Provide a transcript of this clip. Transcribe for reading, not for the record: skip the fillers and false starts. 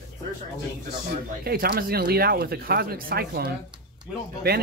Okay, Thomas is going to lead out with a Cosmic Cyclone.